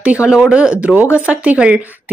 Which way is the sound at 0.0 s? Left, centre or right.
Right.